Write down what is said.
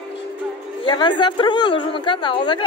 Я вас завтра выложу на канал.